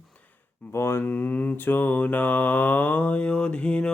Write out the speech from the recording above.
বঞ্চনায় অধীন।